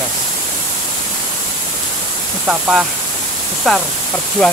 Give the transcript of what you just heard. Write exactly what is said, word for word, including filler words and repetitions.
Betapa besar perjuangan.